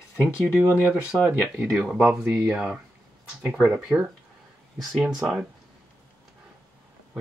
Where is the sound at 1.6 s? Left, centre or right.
Centre.